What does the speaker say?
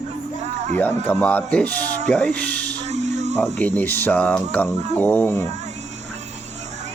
Yan, kamatis, guys. Ginisang kangkong.